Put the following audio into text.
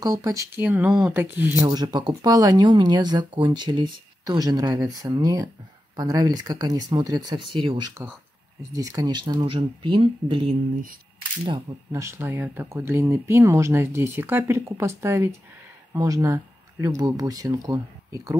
Колпачки, но такие я уже покупала, они у меня закончились. Тоже нравятся. Мне понравились, как они смотрятся в сережках. Здесь, конечно, нужен пин длинный. Да, вот нашла я такой длинный пин. Можно здесь и капельку поставить, можно любую бусинку. И